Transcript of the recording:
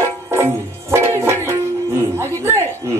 ಸರಿ ಸರಿ. ಹಾಗಿದ್ರೆ.